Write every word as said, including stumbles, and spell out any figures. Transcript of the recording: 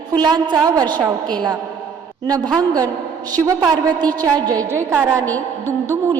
फुलांचा वर्षाव केला. नभांगण शिवपार्वतीच्या जय जयकाराने दुमदुमू.